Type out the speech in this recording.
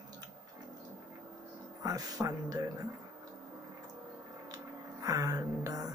I have fun doing it. And